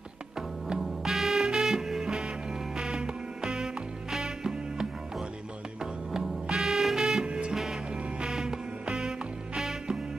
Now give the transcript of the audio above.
Money, money, money.